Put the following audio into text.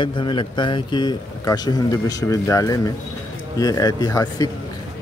हमें लगता है कि काशी हिंदू विश्वविद्यालय में ये ऐतिहासिक।